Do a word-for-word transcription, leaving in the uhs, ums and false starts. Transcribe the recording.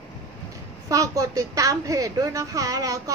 ฝากกดติดตามเพจด้วยนะคะ แล้วก็